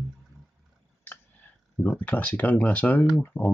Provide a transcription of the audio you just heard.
We've got the classic OMAS O on